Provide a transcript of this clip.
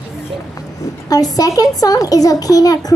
Our second song is Okina.